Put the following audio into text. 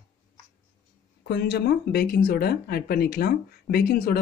கொஞ்சமாக baking soda add பண்ணிக்கலாம். Baking soda.